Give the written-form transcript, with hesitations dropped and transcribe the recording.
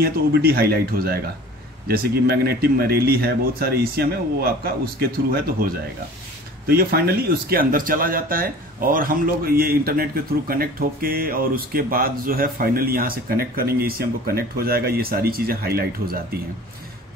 है तो वो भी डी हाईलाइट हो जाएगा। जैसे कि मैग्नेटिक मरेली है, बहुत सारे ECM है, वो आपका उसके थ्रू है तो हो जाएगा। तो ये फाइनली उसके अंदर चला जाता है और हम लोग ये इंटरनेट के थ्रू कनेक्ट होके और उसके बाद जो है फाइनली यहाँ से कनेक्ट करेंगे, ECM को कनेक्ट हो जाएगा, ये सारी चीज़ें हाईलाइट हो जाती हैं।